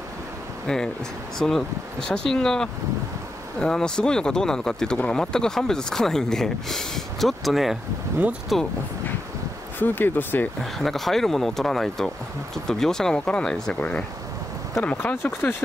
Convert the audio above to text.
その写真がすごいのかどうなのかっていうところが全く判別つかないんで、ちょっとね、もうちょっと風景としてなんか映えるものを撮らないと、ちょっと描写がわからないですね、これね。ただまあ感触として。